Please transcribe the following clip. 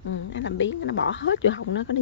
Ừ, nó làm biếng, nó bỏ hết vô họng nó.